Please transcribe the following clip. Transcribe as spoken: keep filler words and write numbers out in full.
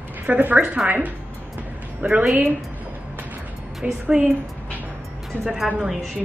For the first time, literally, basically, since I've had Millie, she